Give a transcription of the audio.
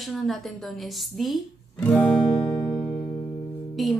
Na natin doon is D, B.